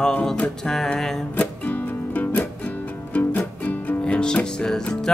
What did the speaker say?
All the time. And she says,